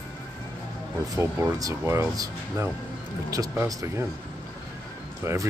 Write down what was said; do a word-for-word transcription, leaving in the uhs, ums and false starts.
Or full boards of wilds. No, it just passed again. So every